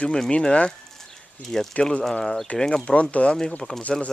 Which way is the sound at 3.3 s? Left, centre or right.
Centre.